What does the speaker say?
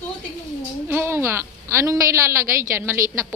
Tingnan mo. Oo nga. Anong mailalagay dyan? Maliit na.